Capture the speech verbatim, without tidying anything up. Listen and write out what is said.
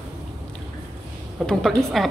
បន្ទប់ទឹកនេះស្អាត។